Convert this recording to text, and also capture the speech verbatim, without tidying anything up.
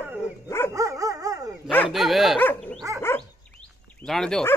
जान दे वे, जान दो।